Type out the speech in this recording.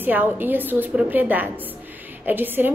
E as suas propriedades. É de extrema